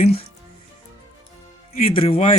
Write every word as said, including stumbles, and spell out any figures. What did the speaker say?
Відриваю.